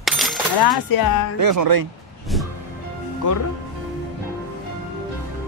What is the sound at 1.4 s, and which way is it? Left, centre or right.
Speech, right.